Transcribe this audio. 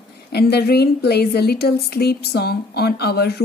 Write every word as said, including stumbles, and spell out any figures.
And the rain plays a little sleep song on our roof.